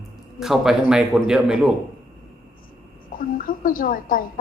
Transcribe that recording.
เข้าไปข้างในคนเยอะไหมลูก คนเขาก็ยอยไป